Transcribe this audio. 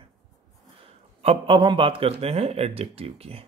अब हम बात करते हैं एडजेक्टिव की।